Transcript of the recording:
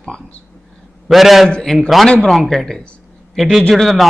Whereas in chronic bronchitis, it is due to the